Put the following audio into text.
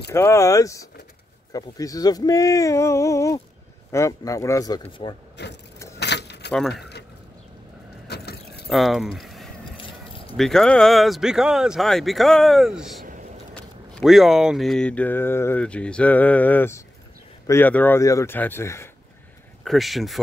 Because a couple pieces of mail. Oh, not what I was looking for. Bummer. Because we all need Jesus. But yeah, there are the other types of Christian folk.